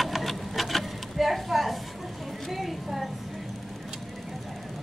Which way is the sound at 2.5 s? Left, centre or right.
Centre.